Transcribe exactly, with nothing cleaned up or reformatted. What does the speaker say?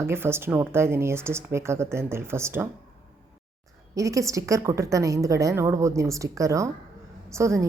ಹಾಗೆ ಫಸ್ಟ್ ನೋಡ್ತಾ ಇದ್ದೀನಿ ಎಷ್ಟೆಷ್ಟು ಬೇಕಾಗುತ್ತೆ ಅಂತೇಳಿ. ಫಸ್ಟು ಇದಕ್ಕೆ ಸ್ಟಿಕ್ಕರ್ ಕೊಟ್ಟಿರ್ತಾನೆ ಹಿಂದ್ಗಡೆ, ನೋಡ್ಬೋದು ನೀವು ಸ್ಟಿಕ್ಕರು. ಸೊ ಅದು.